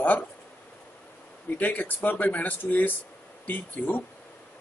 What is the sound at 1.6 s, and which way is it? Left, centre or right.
Speech, left.